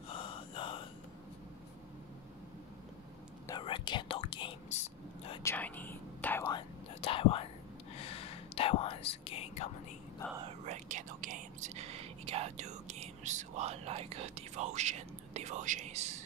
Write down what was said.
The Red Candle Games, the Chinese Taiwan, the Taiwan's game company, the Red Candle Games. You got two games, one like Devotion. Devotion is.